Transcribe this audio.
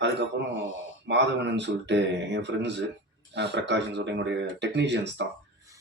அதுக்கப்புறம் மாதவன் சொல்லிட்டு என் ஃப்ரெண்ட்ஸு, பிரகாஷ்னு சொல்லிட்டு என்னுடைய டெக்னீஷியன்ஸ் தான்.